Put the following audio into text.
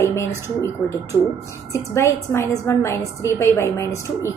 Minus 2 equal to 2, 6 by x minus 1 minus 3 by y minus 2.